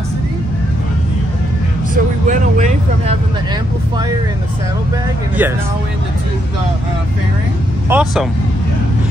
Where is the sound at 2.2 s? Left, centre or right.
Centre.